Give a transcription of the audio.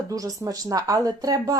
Дуже смачна, але треба.